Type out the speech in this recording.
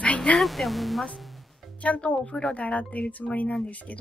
さいなって思います。ちゃんとお風呂で洗っているつもりなんですけど。